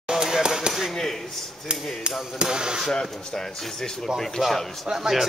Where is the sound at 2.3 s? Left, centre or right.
Centre.